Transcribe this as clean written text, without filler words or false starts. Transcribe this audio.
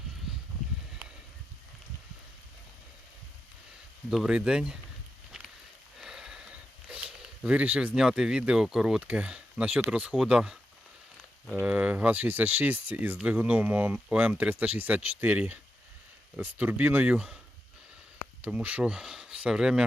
Добрий день. Вирішив зняти відео коротке насчет розходу ГАЗ-66 із двигуном ОМ-364 з турбіною, тому що все время.